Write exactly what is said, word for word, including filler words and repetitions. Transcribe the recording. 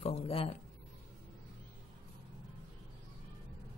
பண்ணிக்கோங்க.